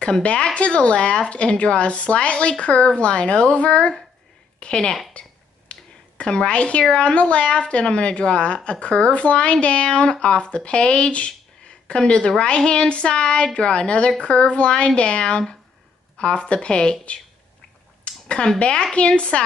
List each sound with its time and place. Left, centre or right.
0.0 s a woman's voice: left
18.0 s a sound: left
18.6 s a woman's voice: left